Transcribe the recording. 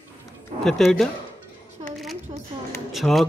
କେତେ ଏଇଟା? 6 ଗ୍ରାମ 600। 6।